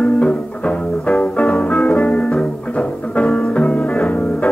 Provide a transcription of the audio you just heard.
(no speech)